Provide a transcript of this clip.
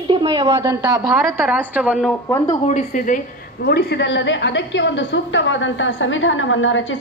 ವೈವಿಧ್ಯಮಯವಾದಂತಹ ಭಾರತ ರಾಷ್ಟ್ರವನ್ನು ಒಂದುಗೂಡಿಸಿದಲ್ಲದೆ ಅದಕ್ಕೆ ಒಂದು ಸೂಕ್ತವಾದಂತಹ ಸಂವಿಧಾನವನ್ನು ರಚಿಸಿ.